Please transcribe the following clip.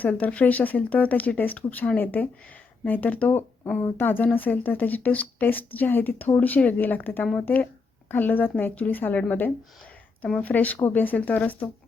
असेल तर, फ्रेश असेल तर त्याची टेस्ट खूप छान येते, नाहीतर तो ताजा नसेल तर त्याची टेस्ट जी आहे ती थोडीशी वेगळी लागते, त्यामुळे ते खाल्लं जात नाही ॲक्च्युली सॅलडमध्ये. त्यामुळे फ्रेश कोबी असेल तरच तो.